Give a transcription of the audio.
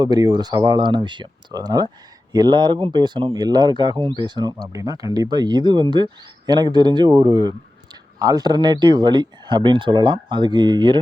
பெரிய ஒரு சவாலான விஷயம். ஸோ அதனால் எல்லாருக்கும் பேசணும், எல்லாருக்காகவும் பேசணும் அப்படின்னா கண்டிப்பாக இது வந்து எனக்கு தெரிஞ்ச ஒரு ஆல்டர்னேட்டிவ் வழி அப்படின்னு சொல்லலாம். அதுக்கு.